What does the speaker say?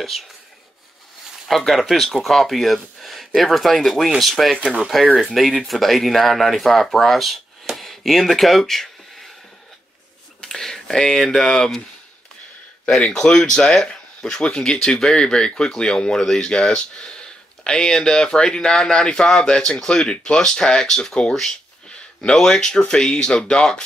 I've got a physical copy of everything that we inspect and repair if needed for the $89.95 price in the coach. And that includes that, which we can get to very, very quickly on one of these guys. And for $89.95, that's included, plus tax, of course. No extra fees, no dock